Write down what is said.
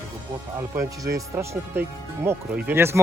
Tego błota, ale powiem Ci, że jest strasznie tutaj mokro i wiesz, Jest.